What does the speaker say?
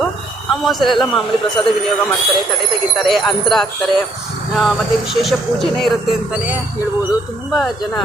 ಅಮಾವಾಸ್ಯೆಲ್ಲ ಮಾಮೂಲಿ ಪ್ರಸಾದ ವಿನಿಯೋಗ ಮಾಡ್ತಾರೆ, ತಡೆ ತೆಗಿತಾರೆ, ಅಂತರ ಹಾಕ್ತಾರೆ, ಮತ್ತು ವಿಶೇಷ ಪೂಜೆನೇ ಇರುತ್ತೆ ಅಂತಲೇ ಹೇಳ್ಬೋದು. ತುಂಬ ಜನ.